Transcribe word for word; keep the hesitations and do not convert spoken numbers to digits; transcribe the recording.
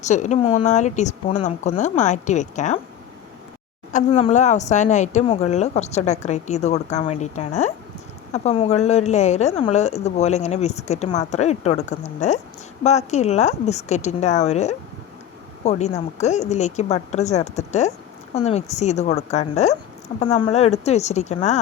ഒരു മൂന്നാല് ടീസ്പൂൺ നമുക്കൊന്ന് മാറ്റി വെക്കാം. അത് നമ്മൾ അവസാനമായിട്ട് മുകളിൽ കുറച്ച് ഡെക്കറേറ്റ് ചെയ്ത് കൊടുക്കാൻ വേണ്ടിയിട്ടാണ്. അപ്പോൾ മുകളിലൊരു ലെയർ നമ്മൾ ഇതുപോലെ ഇങ്ങനെ ബിസ്ക്കറ്റ് മാത്രം ഇട്ട് കൊടുക്കുന്നുണ്ട്. ബാക്കിയുള്ള ബിസ്ക്കറ്റിന്റെ ആ ഒരു പൊടി നമുക്ക് ഇതിലേക്ക് ബട്ടർ ചേർത്തിട്ട് ഒന്ന് മിക്സ് ചെയ്ത് കൊടുക്കാണ്ട്. അപ്പോൾ നമ്മൾ എടുത്തു വെച്ചിരിക്കുന്ന.